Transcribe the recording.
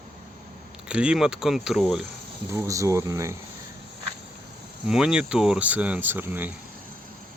Клімат-контроль двохзонний. Монітор сенсорний.